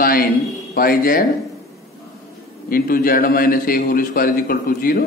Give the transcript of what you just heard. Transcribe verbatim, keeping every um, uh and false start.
Sine pi z into z minus a whole square is equal to zero.